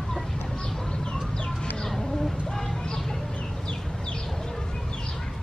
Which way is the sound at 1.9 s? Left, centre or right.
Centre.